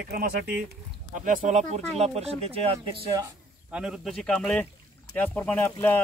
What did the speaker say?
कार्यक्रमासाठी आपल्या सोलापूर जिल्हा परिषदेचे अध्यक्ष अनिरुद्धजी कांबळे, त्याचप्रमाणे आपल्या.